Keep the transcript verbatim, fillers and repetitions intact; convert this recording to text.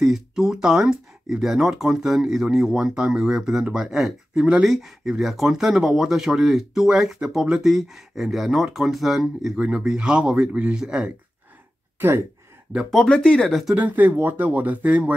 Is two times. If they are not concerned, it's only one time represented by x. Similarly, if they are concerned about water shortage, it's two x the probability, and they are not concerned, it's going to be half of it, which is x. Okay, the probability that the student saved water was the same.